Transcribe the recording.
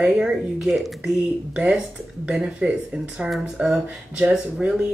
Layer, you get the best benefits in terms of just really